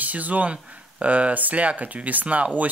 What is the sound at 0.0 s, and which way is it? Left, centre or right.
Speech, right.